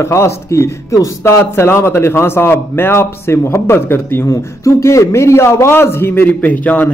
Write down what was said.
दरख्वास्त की कि उस्ताद सलामत अली खान साहब, मैं आपसे मोहब्बत करती हूँ, क्योंकि मेरी आवाज़ ही मेरी पहचान।